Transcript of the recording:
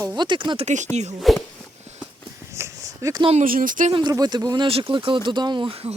От як на таких іглах. Вікно ми вже не встигнемо зробити, бо вони вже кликали додому.